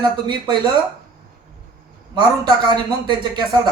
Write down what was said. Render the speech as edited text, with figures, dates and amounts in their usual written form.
तुम्ही पहिलं मारून टाका आणि मग त्यांच्या केसाला.